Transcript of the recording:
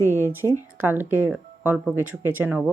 দিয়েছি, কালকে অল্প কিছু কেচে নেবো।